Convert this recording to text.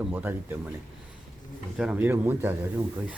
못하기 때문에 저는 이런 문자 요즘 거의.